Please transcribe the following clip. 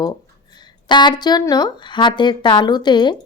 তার জন্য হাতের তালুতে।